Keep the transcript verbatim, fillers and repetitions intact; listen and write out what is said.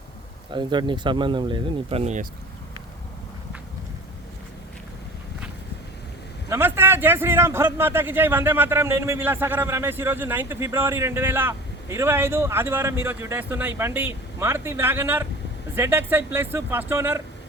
అదితో నీకు సంబంధం లేదు, నీ పని నువ్వు చేసుకో. నమస్తే, జై శ్రీరామ్, భరత్ మాతాకి జై, వందే మాతరం. నేను మీ విలాసాగరం రమేష్. ఈరోజు నైన్త్ ఫిబ్రవరి రెండు వేల ఇరవై ఐదు ఆదివారం. ఈరోజు విడేస్తున్న ఈ బండి Maruti Wagon R Z X I plus, first owner.